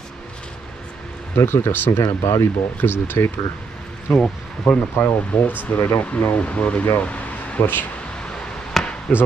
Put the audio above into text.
Looks like some kind of body bolt because of the taper. Oh, well, I put in a pile of bolts that I don't know where to go, which is